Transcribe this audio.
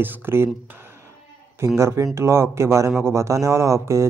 Screen fingerprint lock के बारे में आपको बताने वाला हूँ। आपके।